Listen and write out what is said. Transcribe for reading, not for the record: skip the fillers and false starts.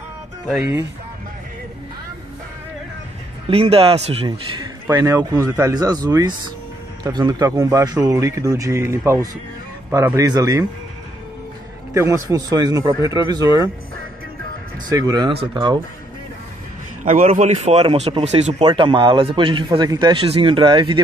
Tá aí. Lindaço, gente. Painel com os detalhes azuis. Tá avisando que tá com baixo líquido de limpar os para-brisa ali. Tem algumas funções no próprio retrovisor, de segurança e tal. Agora eu vou ali fora mostrar pra vocês o porta-malas. Depois a gente vai fazer aquele testezinho drive.